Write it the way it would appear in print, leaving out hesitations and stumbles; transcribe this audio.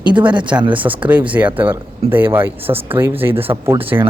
ഇതുവരെ channel subscribe ചെയ്യാത്തവർ ദയവായി സബ്സ്ക്രൈബ് ചെയ്ത് സപ്പോർട്ട് ചെയ്യണം.